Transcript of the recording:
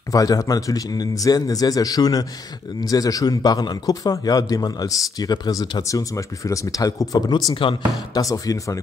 Weil da hat man natürlich einen sehr, sehr schönen Barren an Kupfer, ja, den man als die Repräsentation zum Beispiel für das Metall Kupfer benutzen kann. Das ist auf jeden Fall eine